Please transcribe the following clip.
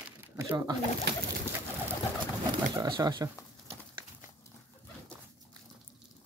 আসো আসো আসো আসো।